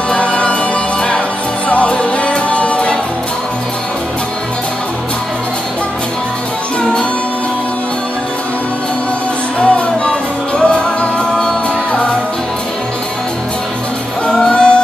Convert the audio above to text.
Down in his house, it's all he left to me. Snowing on the horizon.